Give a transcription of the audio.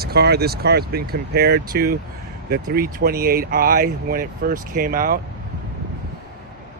This car has been compared to the 328i when it first came out.